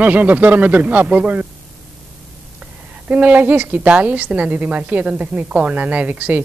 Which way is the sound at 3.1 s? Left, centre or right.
Right.